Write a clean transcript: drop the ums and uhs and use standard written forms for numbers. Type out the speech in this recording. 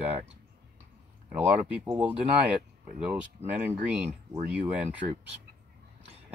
Act. And a lot of people will deny it, but those men in green were UN troops.